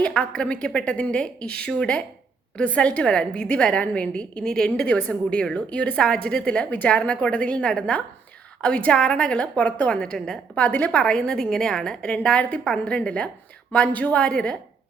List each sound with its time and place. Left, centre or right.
0.0 s a woman's voice: left
9.9 s a woman's voice: centre; by 11.0 s left
11.0 s a woman's voice: centre